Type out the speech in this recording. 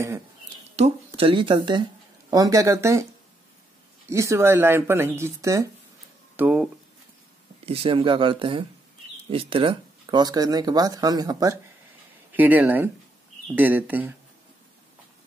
हैं। तो चलिए चलते हैं। अब हम क्या करते हैं, इस वाली लाइन पर नहीं खींचते हैं, तो इसे हम क्या करते हैं, इस तरह क्रॉस करने के बाद हम यहाँ पर हिडन लाइन दे देते हैं।